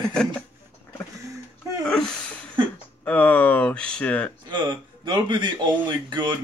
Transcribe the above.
Oh, shit. That'll be the only good